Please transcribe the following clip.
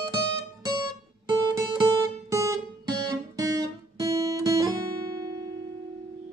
(no speech)